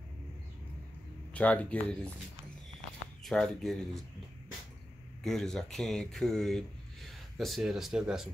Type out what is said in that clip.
Tried to get it as good as I could. Like I said, I still got some.